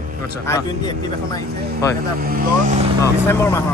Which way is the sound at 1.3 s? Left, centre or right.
Centre.